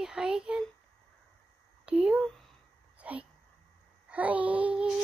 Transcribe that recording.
Hi again? Do you? It's like, hi.